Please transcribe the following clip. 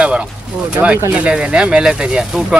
வரும், ஓகேவா? கீழே தனியாக, மேலே தனியாக. டூ.